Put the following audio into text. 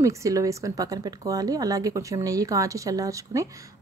మిక్సీలో వేసుకొని పక్కన పెట్టుకోవాలి. అలాగే కొంచెం నెయ్యి కాచి చల్లార్చుకుని.